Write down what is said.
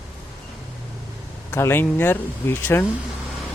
Kalaignar vision.